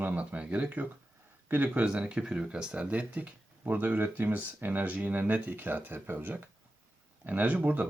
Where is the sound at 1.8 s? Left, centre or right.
Centre.